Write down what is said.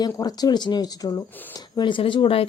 ഞാൻ കുറച്ച് വെളിച്ചെണ്ണ ഒഴിച്ചിട്ടുള്ളൂ. വെളിച്ചെണ്ണ ചൂടായി.